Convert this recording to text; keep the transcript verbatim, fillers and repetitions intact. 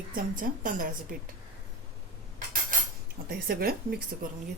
एक चमचा तांदळाचं पीठ. आता हे सगळं मिक्स करून घेते.